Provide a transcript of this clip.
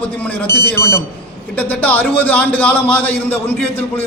43 ரத்து செய்ய வேண்டும். கிட்டத்தட்ட 60 ஆண்டு காலமாக இருந்த ஒன்றியத்தில் குழு.